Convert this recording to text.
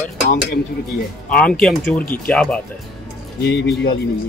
आम के अमचूर की है। आम के अमचूर की, क्या बात है। ये इमली वाली नहीं है।